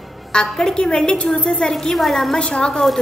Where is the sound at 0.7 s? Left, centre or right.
Left.